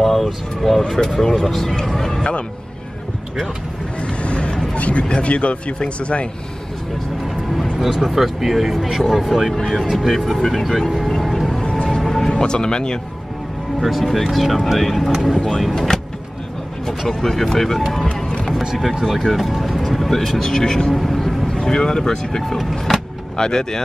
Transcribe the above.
Wild, wild trip for all of us. Callum. Yeah. Have you got a few things to say? That's my first BA short haul flight where you have to pay for the food and drink. What's on the menu? Percy Pigs, champagne, wine, hot chocolate, your favourite. Percy Pigs are like a British institution. Have you ever had a Percy Pig, Phil? I did, yeah.